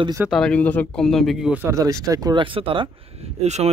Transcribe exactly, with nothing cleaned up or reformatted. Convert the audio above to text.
দিচ্ছে তারা কিন্তু দর্শক কম দামে বিক্রি করছে, আর যারা স্ট্রাইক করে রাখছে তারা এই সময়।